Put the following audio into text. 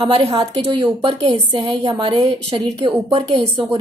हमारे हाथ के जो ये ऊपर के हिस्से हैं, ये हमारे शरीर के ऊपर के हिस्सों को।